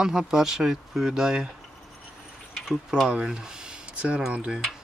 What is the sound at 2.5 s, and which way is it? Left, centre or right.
Speech, centre.